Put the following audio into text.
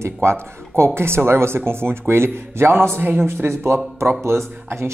Qualquer celular você confunde com ele. Já o nosso Redmi Note 13 Pro Plus, a gente